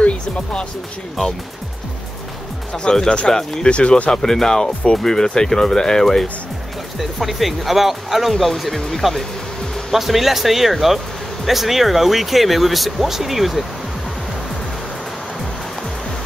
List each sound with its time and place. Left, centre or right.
0.0 s music: left
2.7 s speech: left
3.6 s speech: left
4.1 s speech: centre
7.0 s speech: centre
9.9 s speech: centre